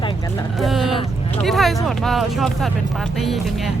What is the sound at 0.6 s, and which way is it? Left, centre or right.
Speech, centre.